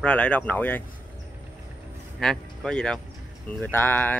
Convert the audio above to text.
Ra lại đâu nội đây ha, có gì đâu, người ta.